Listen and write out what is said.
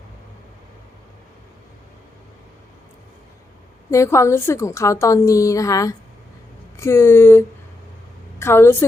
ในความรู้สึกของเขาตอนนี้นะคะ คือ เขารู้สึก